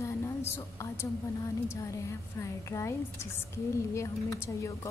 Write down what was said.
Channel. सो आज हम बनाने जा रहे हैं फ्राइड राइस, जिसके लिए हमें चाहिए होगा।